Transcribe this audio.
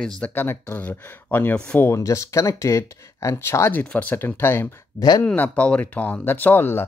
Is the connector on your phone. Just connect it and charge it for a certain time, then power it on. That's all.